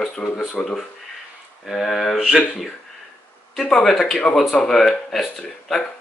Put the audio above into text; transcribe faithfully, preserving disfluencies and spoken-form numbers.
Prostu ze słodów e, żytnich. Typowe takie owocowe estry, tak?